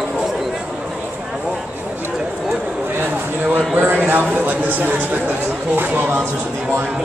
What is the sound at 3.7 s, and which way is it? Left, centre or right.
Speech, right.